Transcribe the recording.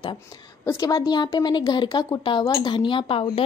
उसके बाद यहाँ पे मैंने घर का कुटा हुआ धनिया पाउडर।